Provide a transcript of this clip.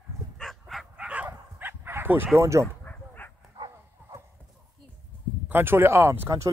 Push, don't jump. Control your arms. Control.